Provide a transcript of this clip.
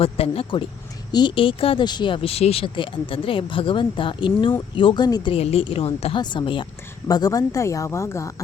ಒತ್ತನ್ನು ಕೊಡಿ. ಈ ಏಕಾದಶಿಯ ವಿಶೇಷತೆ ಅಂತಂದರೆ ಭಗವಂತ ಇನ್ನೂ ಯೋಗ ನಿದ್ರೆಯಲ್ಲಿ ಇರುವಂತಹ ಸಮಯ. ಭಗವಂತ ಯಾವಾಗ